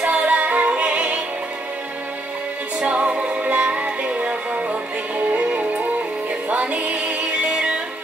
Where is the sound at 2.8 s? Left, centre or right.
Right.